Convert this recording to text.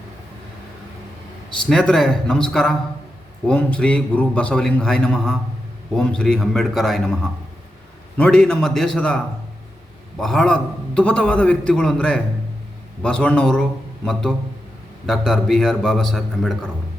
ಸ್ನೇಹಿತರೆ ನಮಸ್ಕಾರ. ಓಂ ಶ್ರೀ ಗುರು ಬಸವಲಿಂಗಾಯ ನಮಃ. ಓಂ ಶ್ರೀ ಅಂಬೇಡ್ಕರಾಯ ನಮಃ. ನೋಡಿ, ನಮ್ಮ ದೇಶದ ಬಹಳ ಅದ್ಭುತವಾದ ವ್ಯಕ್ತಿಗಳು ಅಂದರೆ ಬಸವಣ್ಣವರು ಮತ್ತು doctor BR Baba Saheb Ambedkar ಅವರು.